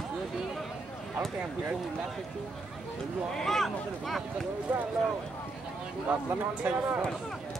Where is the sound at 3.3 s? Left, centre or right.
Centre.